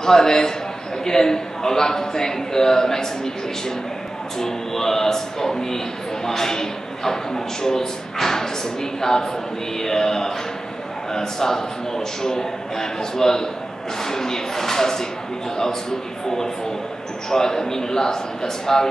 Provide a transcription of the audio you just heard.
Hi there. Again, I'd like to thank Maximum Nutrition to support me for my upcoming shows. I'm just a week out from the Stars of Tomorrow show, and as well, it's giving me a fantastic videos. I was looking forward for to try the Aminolast from Gaspari.